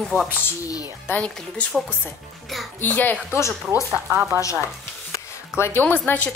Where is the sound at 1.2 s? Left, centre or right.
Centre.